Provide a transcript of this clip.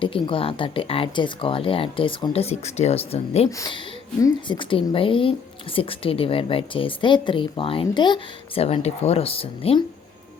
ఇంకో 30 యాడ్ చేసుకోవాలి. యాడ్ చేసుకుంటే 60 వస్తుంది. 16 by 60 divide by చేస్తే 3.74 వస్తుంది.